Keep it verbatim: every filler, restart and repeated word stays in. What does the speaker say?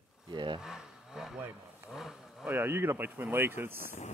Yeah. Way more. Oh yeah, you get up by Twin Lakes, it's.